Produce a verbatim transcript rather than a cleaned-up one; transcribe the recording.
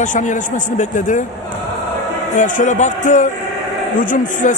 Yaşan yerleşmesini bekledi. Evet, şöyle baktı. Hücum süresi.